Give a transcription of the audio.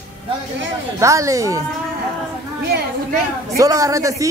Dale. Solo agarrate así.